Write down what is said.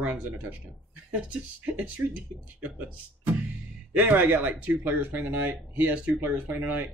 Runs and a touchdown. It's ridiculous. Anyway, I got like 2 players playing tonight. He has 2 players playing tonight.